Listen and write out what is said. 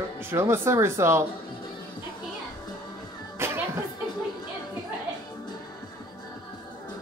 Show him a somersault. I can't. Like, I physically can't do it.